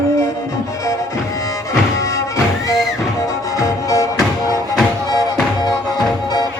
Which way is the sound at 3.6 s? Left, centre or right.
Left.